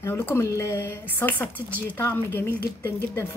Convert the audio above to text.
أنا أقول لكم الصلصه بتدي طعم جميل جدا جدا في.